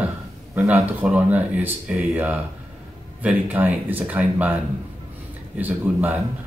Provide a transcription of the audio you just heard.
Renato Corona is a very kind, is a kind man, is a good man.